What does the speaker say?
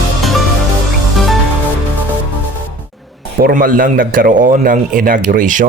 Formal nang nagkaroon ng inauguration.